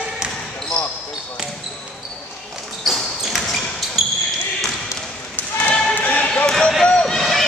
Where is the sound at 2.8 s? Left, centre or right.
Centre.